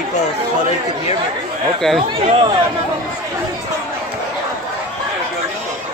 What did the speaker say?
People so they can hear me. Okay.